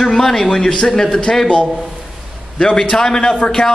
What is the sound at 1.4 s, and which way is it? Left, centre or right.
A man's voice, left.